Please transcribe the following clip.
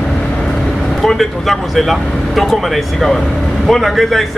Mpo nde toza kozela tokóma na esika wana. Mpo na ngai eza.